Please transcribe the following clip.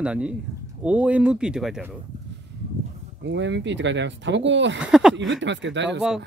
何 ?OMP って書いてある。 OMP って書いてあります。タバコいぶってますけど大丈夫ですか？